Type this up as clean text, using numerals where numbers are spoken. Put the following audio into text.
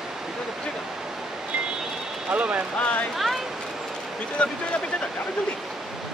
पीछे जा, पीछे जा। Hello ma'am. Hi. पीछे जा, पीछे जा, पीछे जा, जल्दी।